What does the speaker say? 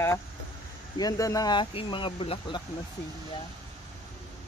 Ganda ng aking mga bulaklak na silya.